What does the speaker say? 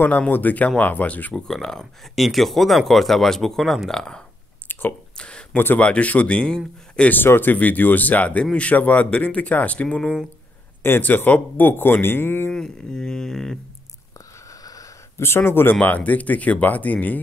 کنم و deck م رو عوضش بکنم. اینکه خودم کارت عوض بکنم نه. خب، متوجه شدین؟ استارت ویدیو زده می شود. بریم deck اصلیمون رو انتخاب بکنیم. دوستان گل من، deck deck بدی.